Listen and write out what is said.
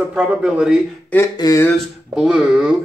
The probability it is blue?